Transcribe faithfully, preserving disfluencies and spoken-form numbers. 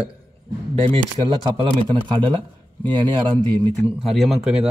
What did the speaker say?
Damage කරලා කපලා මෙතන කඩලා මේ ඇනේ අරන් තියෙන්නේ. ඉතින් හරියම ක්‍රමය.